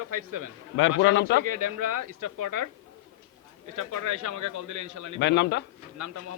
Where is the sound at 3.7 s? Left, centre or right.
Right.